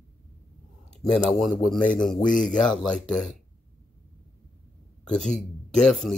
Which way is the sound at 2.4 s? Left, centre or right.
Centre.